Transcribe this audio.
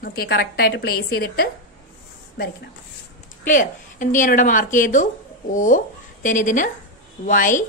Okay, കറക്റ്റായിട്ട് place ചെയ്തിട്ട് വരയ്ക്കണം. ക്ലിയർ? എന്ത് ചെയ്യാൻ ഇവിടെ മാർക്ക് ചെയ്തു? ഒ, then ഇതിന് വൈ.